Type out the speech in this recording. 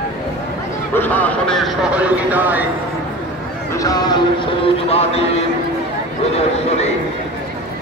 প্রশাসনের সহযোগিতায় বিশাল সবুজ বাতির প্রদর্শনী।